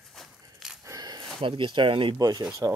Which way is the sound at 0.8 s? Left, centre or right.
Right.